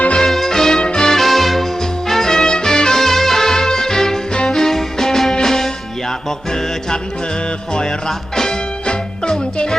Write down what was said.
อยากบอกเธอฉันเธอคอยรัก กลุ่มใจนะ